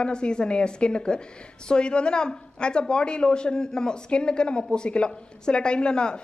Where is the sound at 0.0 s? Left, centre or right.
Left.